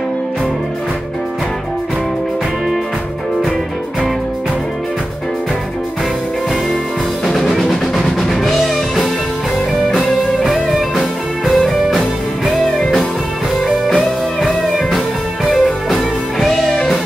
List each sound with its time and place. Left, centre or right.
7.4 s music: centre
13.7 s music: centre
15.5 s music: centre